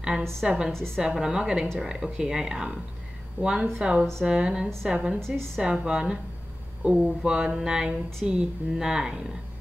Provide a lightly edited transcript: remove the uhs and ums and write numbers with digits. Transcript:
1077. I'm not getting to right. Okay, I am. 1077 over 99.